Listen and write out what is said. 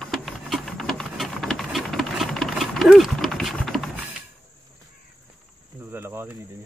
لوا دینی۔